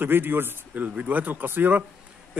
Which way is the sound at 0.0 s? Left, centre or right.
Right.